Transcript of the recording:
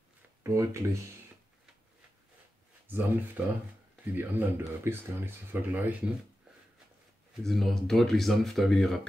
Deutlich sanfter wie die anderen Derbys, gar nicht zu vergleichen. Die sind auch deutlich sanfter wie die